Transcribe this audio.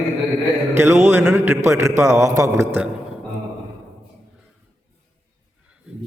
ಕೆಲವು ಏನಾದ್ರು trip of ಆಗಿಬಿಡುತ್ತೆ.